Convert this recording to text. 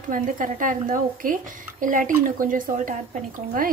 வந்து கரெக்டாக இருந்தால் ஓகே, இல்லாட்டி இன்னும் கொஞ்சம் சால்ட் ஆட் பண்ணிக்கோங்க.